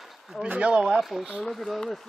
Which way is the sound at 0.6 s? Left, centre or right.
Right.